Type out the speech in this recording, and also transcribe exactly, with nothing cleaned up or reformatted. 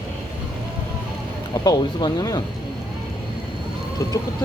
아빠가 어디서 봤냐면 저쪽 끝에.